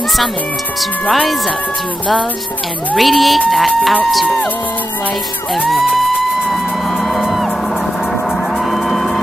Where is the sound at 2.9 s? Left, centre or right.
Centre.